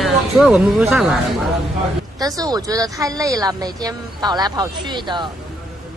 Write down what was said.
所以我们不上来了吗？但是我觉得太累了，每天跑来跑去的。